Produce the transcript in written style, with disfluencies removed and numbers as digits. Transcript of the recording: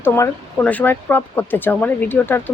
তোমার কোনো সময় ক্রপ করতে চাও, মানে ভিডিওটার।